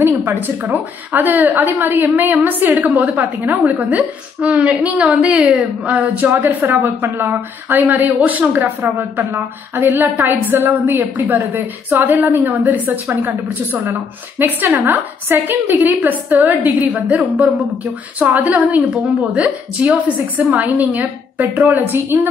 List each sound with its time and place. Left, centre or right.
0.0 s a woman's voice: right